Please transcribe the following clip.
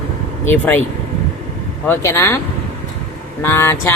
ఈ ఫ్రై. ఓకేనా? నా.